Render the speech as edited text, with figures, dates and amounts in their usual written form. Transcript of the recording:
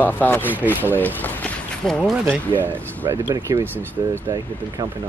About 1,000 people here. What, already? Yeah, they've been queuing since Thursday. They've been camping.